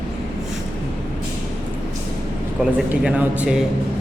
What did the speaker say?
কলেজের ঠিকানা হচ্ছে।